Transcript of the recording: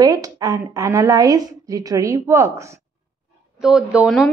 And analyse literary works. तो दोनों।